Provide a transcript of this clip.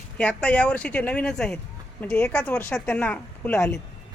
हे आत्ता यावर्षीचे नवीनच आहेत, म्हणजे एकाच वर्षात त्यांना फुलं आलेत.